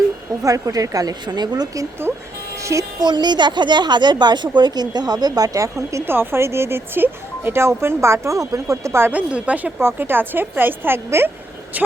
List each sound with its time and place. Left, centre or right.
0.4 s a woman's voice: right
2.6 s music: right
3.0 s a woman's voice: right
6.1 s speech: right
9.1 s speech: right
9.8 s speech: right
11.7 s a sound: right